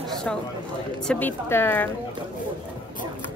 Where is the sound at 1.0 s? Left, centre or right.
Centre.